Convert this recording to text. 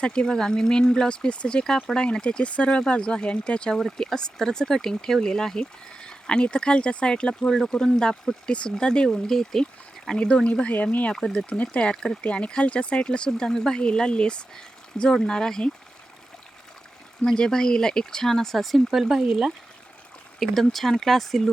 साठी बघा, मी main blouse पीसचं जे कापड आहे ना, त्याची सरळ बाजू आहे आणि त्याच्यावरती अस्तरचं कटिंग ठेवलेलं आहे. आणि इथं खालच्या साईडला फोल्ड करून दाबपट्टीसुद्धा देऊन घेते आणि दोन्ही बाह्या मी या पद्धतीने तयार करते. आणि खालच्या साईडला सुद्धा मी बाहीला लेस जोडणार आहे, म्हणजे बाहीला एक छान असा सिंपल बाहीला एकदम छान क्लासी लुक.